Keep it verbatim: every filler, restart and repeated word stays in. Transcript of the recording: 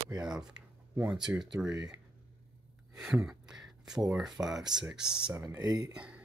We have one, two, three, four, five, six, seven, eight.